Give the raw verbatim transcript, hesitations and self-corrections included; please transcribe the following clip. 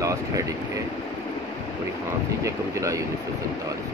Last heading है और यहाँ से यकम जुलाई उन्नीस सौ सैंतालीस।